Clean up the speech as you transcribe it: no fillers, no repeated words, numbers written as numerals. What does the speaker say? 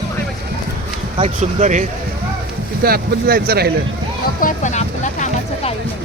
काय सुंदर आहे. तिथं आतमध्ये जायचं राहिलं. नको, पण आपला कामाचं काही नाही.